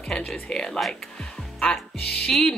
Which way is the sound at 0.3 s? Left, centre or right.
Centre.